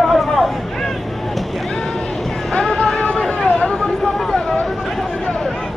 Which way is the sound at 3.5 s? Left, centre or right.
Left.